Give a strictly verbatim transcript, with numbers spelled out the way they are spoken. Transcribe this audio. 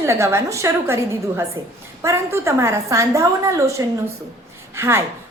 લગાવવાનું શરૂ કરી દીધું હશે, પરંતુ તમારા સાંધાઓના લોશનનું શું? હાય.